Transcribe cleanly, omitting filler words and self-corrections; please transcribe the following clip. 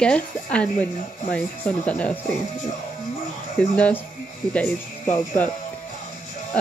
Guess, and when my son is at nursery, his nursery days as well, but.